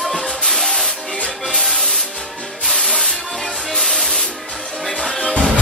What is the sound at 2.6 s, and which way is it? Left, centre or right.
Sanding, centre.